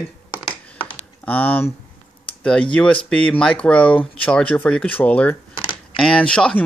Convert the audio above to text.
The USB micro charger for your controller, and shockingly,